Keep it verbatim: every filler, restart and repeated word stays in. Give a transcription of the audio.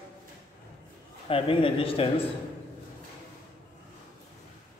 Having resistance.